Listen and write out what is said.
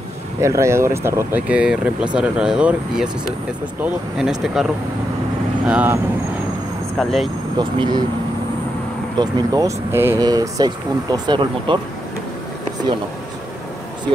El radiador está roto, hay que reemplazar el radiador y eso es todo en este carro. Escalade 2002, 6.0 el motor, ¿sí o no? ¿Sí?